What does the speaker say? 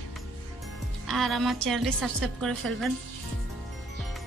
আর আমার চ্যানেলটি সাবস্ক্রাইব করে ফেলবেন।